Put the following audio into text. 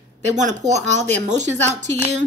They want to pour all their emotions out to you.